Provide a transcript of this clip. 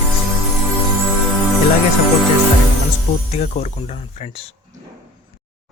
ఇలాగే సపోర్ట్ చేస్తారని మనస్ఫూర్తిగా కోరుకుంటున్నాను ఫ్రెండ్స్.